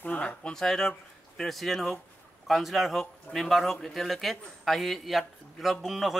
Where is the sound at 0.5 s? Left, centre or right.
Centre.